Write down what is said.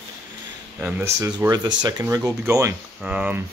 And this is where the second rig will be going.